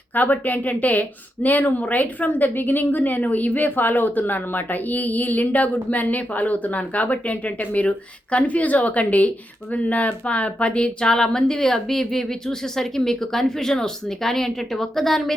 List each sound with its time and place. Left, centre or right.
0.1 s speech: left; by 15.3 s centre